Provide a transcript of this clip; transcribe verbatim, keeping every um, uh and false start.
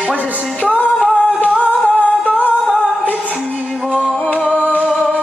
我这是多么多么多么的寂寞。